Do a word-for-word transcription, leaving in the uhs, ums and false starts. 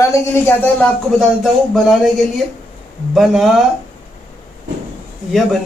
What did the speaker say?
बनाने के लिए क्या आता है मैं आपको बता देता हूँ। बनाने के लिए बना या बनी।